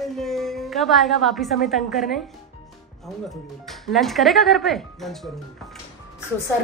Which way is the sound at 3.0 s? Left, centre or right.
Centre.